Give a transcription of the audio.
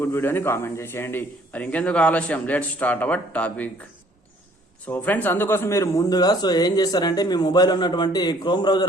Good వీడియోని comment చేసేయండి. మరి ఇంకెందుకు ఆలస్యం, let's start our topic. So friends, అందుకోసం మీరు ముందుగా ఏం చేస్తారంటే మీ మొబైల్ ఉన్నటువంటి క్రోమ్ బ్రౌజర్.